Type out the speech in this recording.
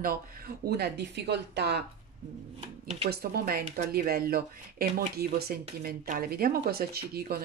Una difficoltà in questo momento a livello emotivo sentimentale. Vediamo cosa ci dicono.